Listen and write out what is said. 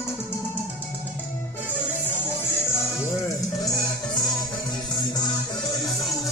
Ouais.